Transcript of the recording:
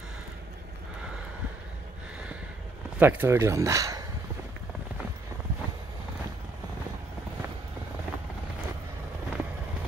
Tak to wygląda.